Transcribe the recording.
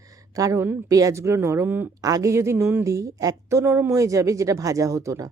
কারণ পেঁয়াজগুলো নরম, আগে যদি নুন দিই এত নরম হয়ে যাবে যেটা ভাজা হতো না।